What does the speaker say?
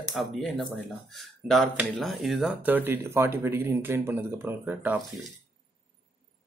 அப்படியே என்ன பண்ணிடலாம், டார்க் பண்ணிடலாம். இதுதான் 45 டிகிரி இன்க்ளைன் பண்ணதுக்கப்புறம் இருக்கிற டாப் வியூ.